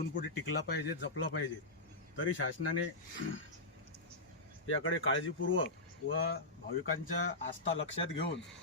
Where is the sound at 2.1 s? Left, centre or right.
Left.